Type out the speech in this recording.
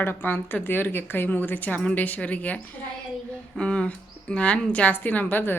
ಅಂತ ದೇವ್ರಿಗೆ ಕೈ ಮುಗಿದೆ, ಚಾಮುಂಡೇಶ್ವರಿಗೆ. ನಾನು ಜಾಸ್ತಿ ನಂಬೋದು.